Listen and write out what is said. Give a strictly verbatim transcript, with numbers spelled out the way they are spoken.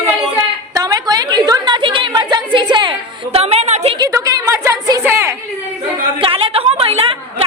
તમે કોઈ કીધું જ નથી કે ઇમરજન્સી છે. તમે નથી કીધું કે ઇમરજન્સી છે. કાલે તો હું બોલ્યા.